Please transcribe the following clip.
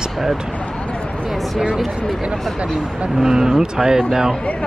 Bad. Yes, you already committed. I'm tired now.